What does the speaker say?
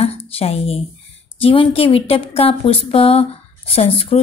चाहिए। जीवन के विटप का पुष्प संस्कृत।